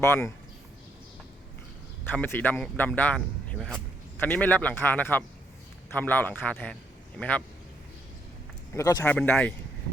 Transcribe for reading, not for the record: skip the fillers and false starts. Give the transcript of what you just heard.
บอล ทำเป็นสีดำดำด้านเห็นไหมครับคันนี้ไม่แรปหลังคานะครับ ทำราวหลังคาแทนเห็นไหมครับ แล้วก็ชายบันได